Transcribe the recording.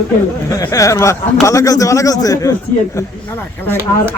ভালো খেলছে, ভালো খেলছে। করছি আর কি। আর।